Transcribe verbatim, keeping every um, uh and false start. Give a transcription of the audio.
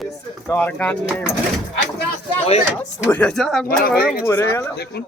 দরকার নেই। মরে যা, মরে গেল। দেখুন।